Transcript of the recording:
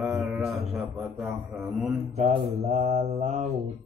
Kalla sawfa ta'lamun. Kalla law.